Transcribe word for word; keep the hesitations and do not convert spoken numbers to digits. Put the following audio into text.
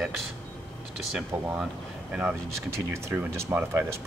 Just a simple one, and obviously just continue through and just modify this.